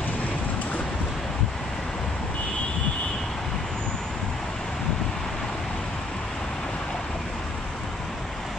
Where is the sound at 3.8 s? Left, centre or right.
Left.